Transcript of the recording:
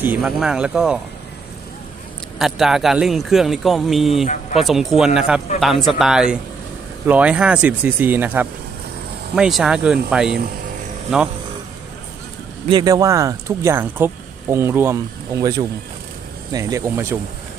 ขี่มากๆ แล้วก็ อัตราการเร่งเครื่องนี่ก็มีพอสมควรนะครับ ตามสไตล์ 150 ซีซีนะครับ ไม่ช้าเกินไป เนาะ เรียกได้ว่าทุกอย่างครบองค์รวมองค์ประชุม เนี่ยเรียกองค์ประชุม